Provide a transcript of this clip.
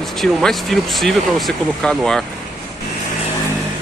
Eles tiram o mais fino possível para você colocar no ar.